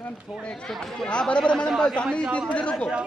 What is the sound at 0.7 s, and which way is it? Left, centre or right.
Speech, centre.